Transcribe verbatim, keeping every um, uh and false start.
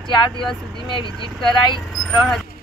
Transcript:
ચાર દિવસ સુધી મેં વિઝિટ કરાવી. ત્રણ.